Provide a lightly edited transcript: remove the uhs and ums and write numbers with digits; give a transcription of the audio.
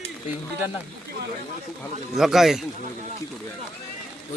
এই হুমকিটার নাম? লকাই। কি করবে?